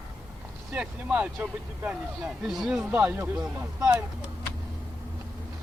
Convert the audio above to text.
Всех снимаю, что бы тебя не снять. Ты звезда, ёб Ты ж твою мать. Звезда.